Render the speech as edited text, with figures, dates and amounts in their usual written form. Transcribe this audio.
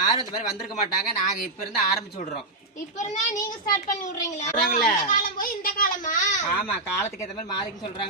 யாரும் இந்த மாதிரி வந்திருக்க மாட்டாங்க. நாங்க இப்ப இருந்து ஆரம்பிச்சு விடுறோம். இப்ப இருந்தா நீங்க ஸ்டார்ட் பண்ணி விடுறீங்களா? சொல்றாங்கல்ல. அந்த காலம் போய் இந்த காலமா? ஆமா, காலத்துக்கு ஏத்த மாதிரி மாறின்னு சொல்றாங்க.